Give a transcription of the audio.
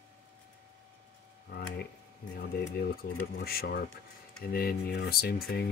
All right, you know, they look a little bit more sharp. And then, you know, same thing.